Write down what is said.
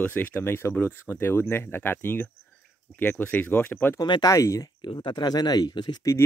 Vocês também sobre outros conteúdos, né? Da Caatinga. O que é que vocês gostam, pode comentar aí, né? Que eu vou estar trazendo aí. Se vocês pedirem.